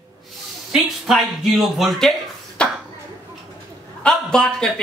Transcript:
650 voltage तक। अब बात करते